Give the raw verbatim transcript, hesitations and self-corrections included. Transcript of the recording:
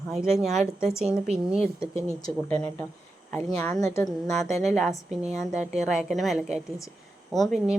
അതിൽ ഞാൻ എടുത്ത് വെച്ചിന്ന് പിന്നെ എടുത്തേക്ക് നീച്ചുകുട്ടൻ കേട്ടോ. അതിൽ ഞാൻ എന്നിട്ട് എന്നാൽ തന്നെ ലാസ്റ്റ് പിന്നെ ഞാൻ എന്താട്ടി റാക്കിന്റെ മേലെ കയറ്റി വെച്ച്. ഓൻ പിന്നെയും.